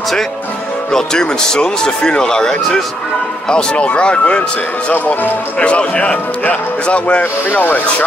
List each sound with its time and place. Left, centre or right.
0.9 s speech: centre
4.9 s speech: left
5.6 s speech: left